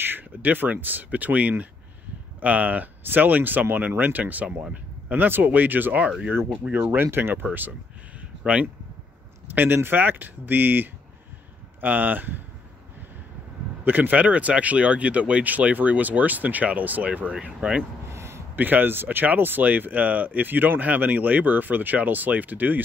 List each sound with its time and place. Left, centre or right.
0.0 s speech: right
7.0 s speech: right
8.4 s speech: right
9.6 s speech: right
13.8 s speech: right
18.1 s a sound: right
18.6 s speech: right